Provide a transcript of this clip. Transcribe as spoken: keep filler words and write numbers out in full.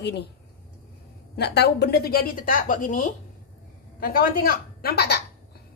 Gini. Nak tahu benda tu jadi atau tak, buat gini. Kawan-kawan tengok, nampak tak?